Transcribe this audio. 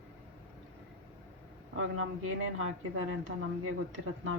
ಅವಾಗ ನಮ್ಗೆ ಏನೇನು ಹಾಕಿದ್ದಾರೆ ಅಂತ ನಮಗೆ ಗೊತ್ತಿರತ್ತೆ. ನಾವು.